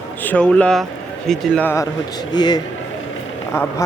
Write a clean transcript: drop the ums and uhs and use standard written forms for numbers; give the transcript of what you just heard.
শৌলা, হিজলা আর হচ্ছে গিয়ে আভা।